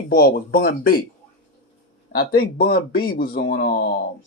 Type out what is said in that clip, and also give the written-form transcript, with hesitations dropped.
Ball was Bun B. I think Bun B was on.